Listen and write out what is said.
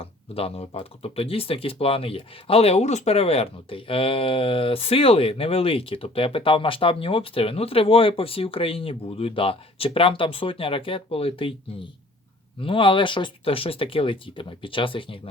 В даному випадку. Тобто дійсно якісь плани є. Але Урус перевернутий. Сили невеликі. Тобто я питав масштабні обстріли, ну, тривоги по всій Україні будуть, да. Чи прям там сотня ракет полетить? Ні. Ну, але щось таке летітиме під час їхніх.